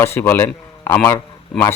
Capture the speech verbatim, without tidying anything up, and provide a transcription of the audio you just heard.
বলেন, আমার।